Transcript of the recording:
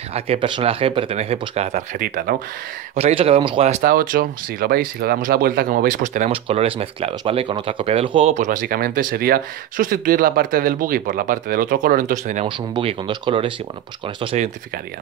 A qué personaje pertenece pues cada tarjetita, ¿no? Os he dicho que vamos a jugar hasta 8, si lo veis, si lo damos la vuelta, como veis, pues tenemos colores mezclados, ¿vale? Con otra copia del juego, pues básicamente sería sustituir la parte del buggy por la parte del otro color, entonces tendríamos un buggy con dos colores y bueno, pues con esto se identificaría.